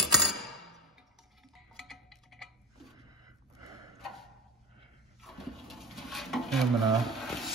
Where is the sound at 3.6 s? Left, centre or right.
Centre.